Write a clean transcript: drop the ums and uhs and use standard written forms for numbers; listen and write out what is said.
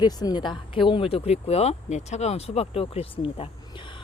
그립습니다. 계곡물도 그립고요. 네, 차가운 수박도 그립습니다.